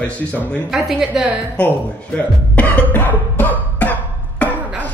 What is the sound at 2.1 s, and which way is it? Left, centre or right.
Speech, centre.